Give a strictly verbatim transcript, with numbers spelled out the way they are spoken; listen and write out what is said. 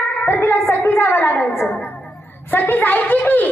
तर तिला सती जावं लागायचं. सती जायची ती.